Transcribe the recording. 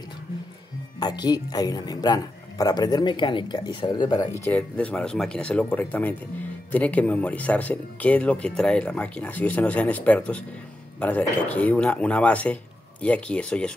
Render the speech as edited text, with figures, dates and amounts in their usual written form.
Aquí hay una membrana. Para aprender mecánica y saber desbaratar y querer desarmar su máquina, hacerlo correctamente, tienen que memorizarse qué es lo que trae la máquina. Si ustedes no sean expertos, van a saber que aquí hay una base y aquí esto ya es.